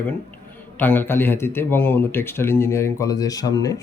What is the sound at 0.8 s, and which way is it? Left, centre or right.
A man's voice, centre.